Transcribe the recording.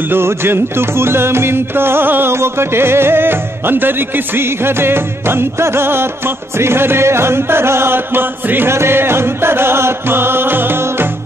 లో జంతు కులమింతా ఒకటే, అందరికి శ్రీహరే అంతరాత్మ, శ్రీహరే అంతరాత్మ, శ్రీహరే అంతరాత్మ.